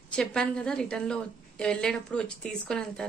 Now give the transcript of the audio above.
చెప్పాను కదా రిటర్న్లో వెళ్ళేటప్పుడు వచ్చి తీసుకొని వెళ్తారు.